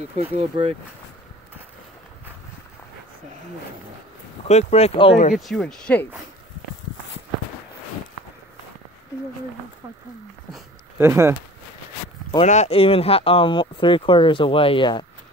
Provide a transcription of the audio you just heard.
A quick little break. Quick break over. We're gonna get you in shape. We're not even 3/4 away yet.